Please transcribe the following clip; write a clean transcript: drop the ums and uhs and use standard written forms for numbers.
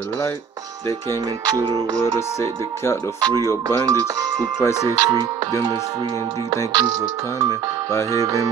Light that came into the world to set the captive free of bondage. Who Christ set free, them is free indeed. Thank you for coming. By heaven.